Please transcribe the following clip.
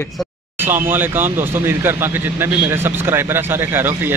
अस्सलाम दोस्तों, उम्मीद करता हूँ कि जितने भी मेरे सब्सक्राइबर हैं सारे खैर।